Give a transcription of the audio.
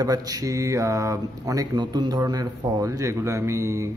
পাচ্ছি অনেক নতুন ধরনের ফল যেগুলো আমি।